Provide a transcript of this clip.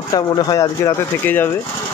মনে হয় আজকে রাতে থেকে যাবে।